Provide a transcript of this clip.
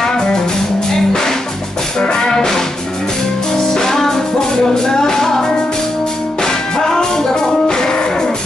Starving for your love, hunger for your.